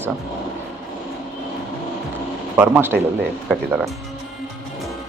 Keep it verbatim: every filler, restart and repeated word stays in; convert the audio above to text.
Burma ಸ್ಟೈಲಲ್ಲಿ ಕಟ್ಟಿದ್ದಾರೆ.